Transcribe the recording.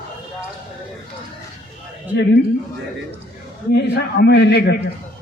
जय Bhim. मी Amol हेलेकर.